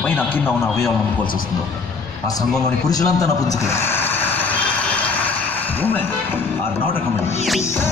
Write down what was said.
పైన కింద ఉన్న అవయవాలు నమ్ముకోవాల్సి వస్తుందో ఆ సంఘంలోని పురుషులంతా నపుంసకులే. Women are not a community.